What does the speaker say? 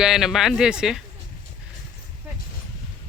ગાયને બાંધે છે.